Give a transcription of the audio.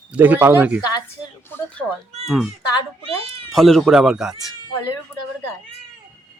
দেখি পারো নাকি। গাছের উপরে ফল, তার উপরে ফলের উপরে আবার গাছ। ফলের উপরে আবার গাছ।